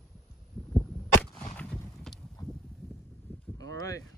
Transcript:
All right.